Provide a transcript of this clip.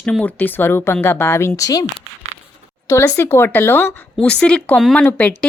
విష్ణుమూర్తి స్వరూపంగా భావించి తులసి కోటలో ఉసిరి కొమ్మను పెట్టి.